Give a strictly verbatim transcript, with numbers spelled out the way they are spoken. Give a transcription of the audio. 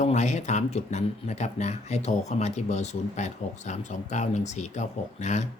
ตรงไหนให้ถามจุดนั้นนะครับนะให้โทรเข้ามาที่เบอร์ ศูนย์ แปด หก สาม สอง เก้า หนึ่ง สี่ เก้า หก นะ